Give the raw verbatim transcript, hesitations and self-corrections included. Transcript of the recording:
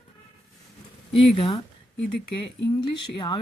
ಈಗ ಇದಕ್ಕೆ ಇಂಗ್ಲೀಷ್ ಯಾವ.